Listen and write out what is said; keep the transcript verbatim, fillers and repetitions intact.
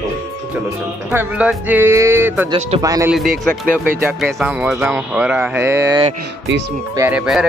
तो चलो चलते हैं। जी। तो जस्ट फाइनली देख सकते हो कैसा कैसा मौसम हो रहा है। तो इस प्यारे प्यारे।